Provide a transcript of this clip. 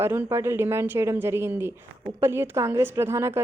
Arun Patil demand చేయడం జరిగింది. Uppal youth Congress ప్రధాన.